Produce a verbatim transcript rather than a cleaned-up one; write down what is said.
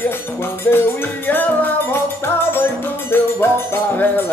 Quando eu ia, ela voltava, e quando eu voltava, ela